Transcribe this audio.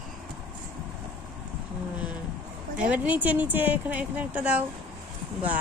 এবার নিচে নিচে এখানে এখানে একটা দাও। বা।